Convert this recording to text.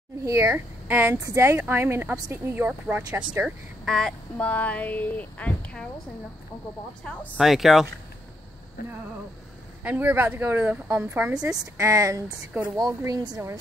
Here, and today I'm in upstate New York, Rochester, at my Aunt Carol's and Uncle Bob's house. Hi, Aunt Carol. No. And we're about to go to the pharmacist and go to Walgreens and